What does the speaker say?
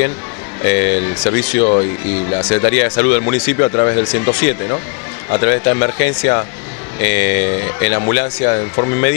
El servicio y la Secretaría de Salud del municipio a través del 107, ¿no? A través de esta emergencia en ambulancia en forma inmediata.